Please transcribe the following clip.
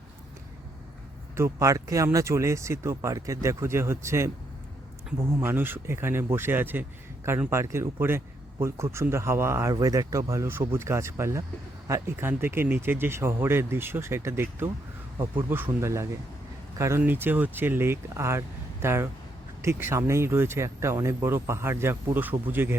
তো পার্কে আমরা চলে এসেছি। তো পার্কের দেখো যে হচ্ছে বহু মানুষ এখানে বসে আছে, কারণ পার্কের উপরে খুব সুন্দর হাওয়া আর ওয়েদারটাও ভালো, সবুজ গাছপালা। আর এখান থেকে নিচের যে শহরের দৃশ্য সেটা দেখতেও অপূর্ব সুন্দর লাগে, কারণ নিচে হচ্ছে লেক আর তার ঠিক সামনেই রয়েছে একটা অনেক বড় পাহাড় যা পুরো সবুজে ঘেরা।